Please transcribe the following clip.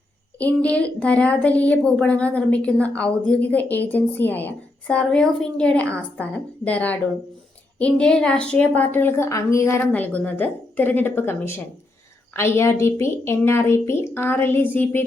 ഇന്ത്യയിൽ ധരാതലീയ ഭൂപടങ്ങൾ നിർമ്മിക്കുന്ന ഔദ്യോഗിക ഏജൻസിയായ സർവേ ഓഫ് ഇന്ത്യയുടെ ആസ്ഥാനം ഡെറാഡൂൺ. ഇന്ത്യയിൽ രാഷ്ട്രീയ പാർട്ടികൾക്ക് അംഗീകാരം നൽകുന്നത് തിരഞ്ഞെടുപ്പ് commission. IRDP, NREP, RLEGP.